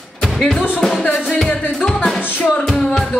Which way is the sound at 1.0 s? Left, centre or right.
Left.